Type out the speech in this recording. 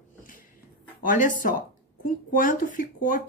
Olha só, com quanto ficou aqui.